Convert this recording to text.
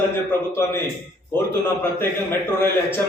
ప్రభుత్వాన్ని కోరుతున్నాం. ప్రత్యేకంగా మెట్రో రైలు హెచ్ఎం.